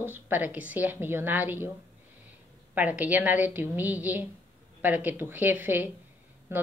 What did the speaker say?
Para que seas millonario, para que ya nadie te humille, para que tu jefe no